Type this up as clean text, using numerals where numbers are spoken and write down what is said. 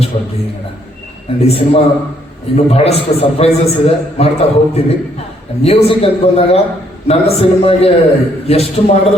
For being. And ಈ cinema ಇನ್ನು ಬಹಳಷ್ಟು ಸರ್ಪ್ರೈಸಸ್ ಇದೆ, ಮಾಡ್ತಾ ಹೋಗ್ತೀವಿ. ಮ್ಯೂಸಿಕ್ ಅಂತ ಬಂದಾಗ ನನ್ನ ಸಿನಿಮಾಗೆ ಎಷ್ಟು ಮಾಡಿದ್ರು.